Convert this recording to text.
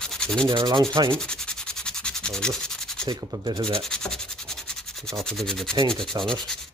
It's been in there a long time, so we'll just take up a bit of the, take off a bit of the paint that's on it.